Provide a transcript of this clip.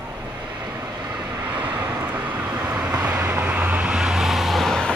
(no speech)